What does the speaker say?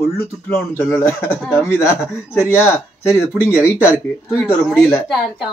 கொள்ளு துட்டுலாம் ஒன்றும் சொல்லல, கம்மிதான். சரியா? சரி, இதை பிடிங்க, வெயிட்டா இருக்கு, தூக்கிட்டு வர முடியல.